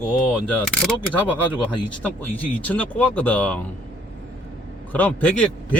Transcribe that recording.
이제 초독기 잡아가지고 한 2,000장 꼽았거든. 그럼 100에.